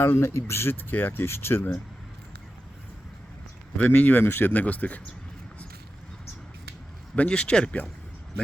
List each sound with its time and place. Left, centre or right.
0.0 s speech: left
0.3 s speech: left
1.2 s speech: left
3.8 s speech: left
4.3 s speech: left
4.6 s speech: left
7.3 s speech: centre